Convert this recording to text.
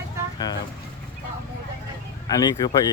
ครับ อันนี้คือพระเอก